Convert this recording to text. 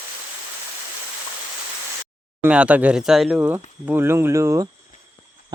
मी आता घरी चालू बुलुंगलू.